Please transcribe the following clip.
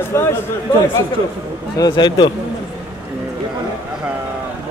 Sir side दो।